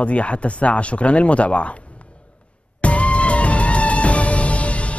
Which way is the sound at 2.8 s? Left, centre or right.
Left.